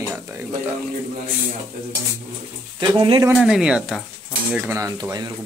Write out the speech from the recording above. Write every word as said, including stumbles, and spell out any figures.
नहीं आता, ये बता। ऑमलेट बनाना नहीं आता। तेरे को ऑमलेट बनाना नहीं आता? ऑमलेट बनाना तो भाई मेरे को।